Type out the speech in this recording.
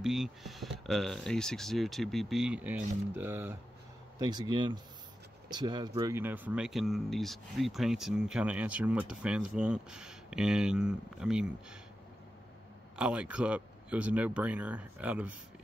A602BB, and thanks again to Hasbro, you know, for making these repaints and kind of answering what the fans want. And I mean, I like Kup. It was a no-brainer out of